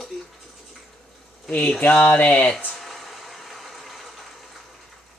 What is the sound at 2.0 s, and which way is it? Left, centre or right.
Speech, left.